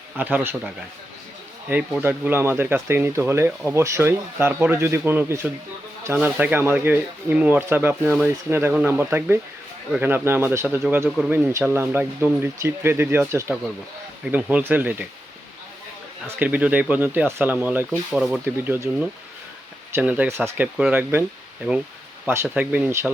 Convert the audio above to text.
1800 টাকায়। এই প্রোডাক্টগুলো আমাদের কাছ থেকে নিতে হলে অবশ্যই, তারপরে যদি কোনো কিছু জানার থাকে আমাদেরকে ইমো হোয়াটসঅ্যাপে আপনি আমার স্ক্রিনে দেখুন নাম্বার থাকবে, ওইখানে আপনি আমাদের সাথে যোগাযোগ করবেন। ইনশাল্লাহ আমরা একদম চিপ রেটে দেওয়ার চেষ্টা করব, একদম হোলসেল রেটে। আজকের ভিডিওটা এই পর্যন্তই। আসসালামু আলাইকুম। পরবর্তী ভিডিওর জন্য চ্যানেলটাকে সাবস্ক্রাইব করে রাখবেন এবং পাশে থাকবেন ইনশাল্লাহ।